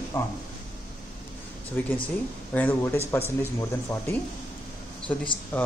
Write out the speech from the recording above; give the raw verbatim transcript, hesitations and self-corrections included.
On. So we can see when the voltage percentage more than forty, so this uh,